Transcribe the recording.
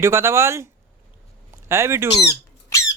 মিঠু কথা বল, এই মিঠু।